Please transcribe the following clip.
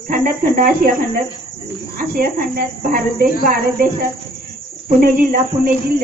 खंडात खंड, आशिया खंडात भारत देश, भारत देशात पुणे जिल्हा, पुणे जिल्ह्यात.